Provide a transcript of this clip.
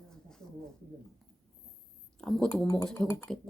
아무것도 못 먹어서 배고프겠다.